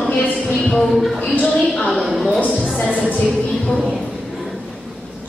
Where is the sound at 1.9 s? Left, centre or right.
Centre.